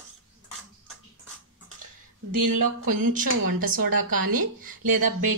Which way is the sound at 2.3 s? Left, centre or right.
Right.